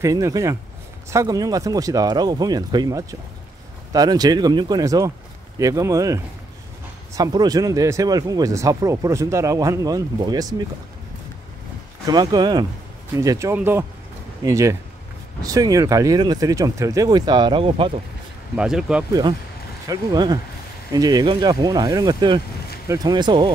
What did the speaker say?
있는 그냥 사금융 같은 곳이다 라고 보면 거의 맞죠. 다른 제일금융권에서 예금을 3% 주는데 새마을금고에서 4% 5% 준다라고 하는 건 뭐겠습니까? 그만큼 이제 좀 더 이제 수익률 관리 이런 것들이 좀 덜 되고 있다라고 봐도 맞을 것 같고요. 결국은 이제 예금자 보호나 이런 것들을 통해서.